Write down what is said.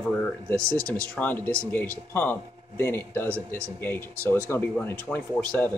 The system is trying to disengage the pump, then it doesn't disengage it. So it's going to be running 24/7.